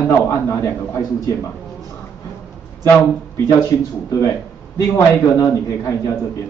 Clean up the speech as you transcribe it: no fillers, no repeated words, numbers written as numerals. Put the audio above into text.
到我按哪两个快速键嘛？这样比较清楚，对不对？另外一个呢，你可以看一下这边。